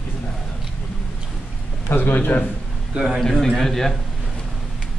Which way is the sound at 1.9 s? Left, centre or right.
Left.